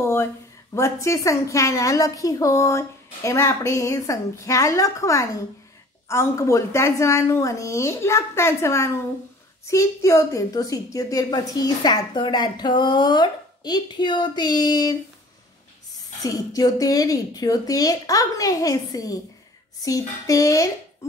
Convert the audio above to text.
હોય, વચ્ચે સંખ્યા ના લખી હોય, એમાં આપણે સંખ્યા લખવાની, અંક બોલતા જવાનું અને લખતા જવાનું. 77, તો 77 પછી 7 8 78, 77 78 79, 70.